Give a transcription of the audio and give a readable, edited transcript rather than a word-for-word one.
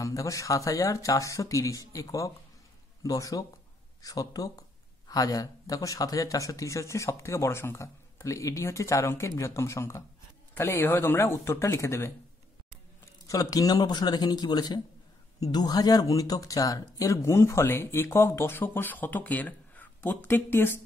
দেখো 7430, একক, দশক, শতক, হাজার। দেখো 7430 হচ্ছে সব থেকে বড় সংখ্যা, তাহলে এটি হচ্ছে 4 অঙ্কের বৃহত্তম সংখ্যা। তাহলে এইভাবে তোমরা উত্তরটা লিখে দেবে। চলো 3 নম্বর প্রশ্নটা দেখে নিই কি বলেছে। 2000 গুণিতক 4 এর গুণফলে একক, দশক ও শতকের প্রত্যেকটি